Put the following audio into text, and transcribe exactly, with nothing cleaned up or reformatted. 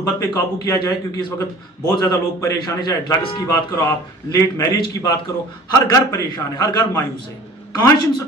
गुर्बत पे काबू किया जाए, क्योंकि इस वक्त बहुत ज़्यादा लोग परेशान है। चाहे ड्रग्स की बात करो आप, लेट मैरिज की बात करो, हर घर परेशान है, हर घर मायूस है। कहाँ।